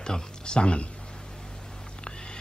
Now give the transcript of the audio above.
Sangen.